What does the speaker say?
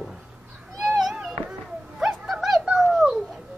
Yay! First tomato!